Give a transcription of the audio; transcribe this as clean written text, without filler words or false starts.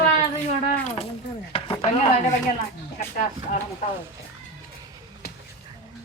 ভাঙ্গে না, এটা ভাঙ্গে না, একটা আর মোটা।